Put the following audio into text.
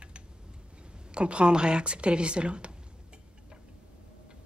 Comprendre et accepter les vices de l'autre.